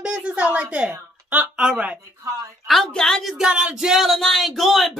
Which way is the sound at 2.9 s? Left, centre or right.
Centre.